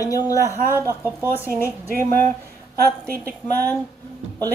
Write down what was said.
Inyong lahat, ako po si Nick Dreamer at titikman ulit.